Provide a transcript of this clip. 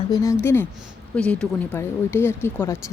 পারবে না একদিনে, ওই যেইটুকুনি পারে ওইটাই আর কি করাচ্ছে।